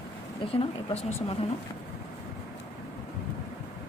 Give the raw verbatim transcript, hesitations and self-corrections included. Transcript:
দেখে নাও এই প্রশ্নের সমাধানও।